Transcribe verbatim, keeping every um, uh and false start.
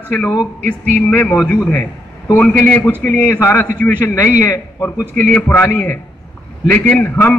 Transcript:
अच्छे लोग इस टीम में मौजूद हैं, तो उनके लिए कुछ के लिए ये सारा सिचुएशन नई है और कुछ के लिए पुरानी है, लेकिन हम।